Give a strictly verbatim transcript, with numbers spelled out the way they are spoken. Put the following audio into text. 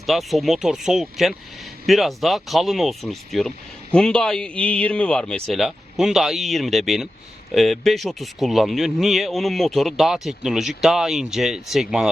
Daha so motor soğukken biraz daha kalın olsun istiyorum. Hyundai i yirmi var mesela. Hyundai i yirmi de benim. beş otuz kullanılıyor. Niye? Onun motoru daha teknolojik, daha ince segman.